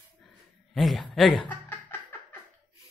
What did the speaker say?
हे घ्या, हे घ्या.